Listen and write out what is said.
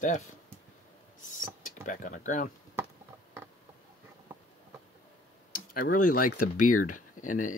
Staff. Stick it back on the ground. I really like the beard, and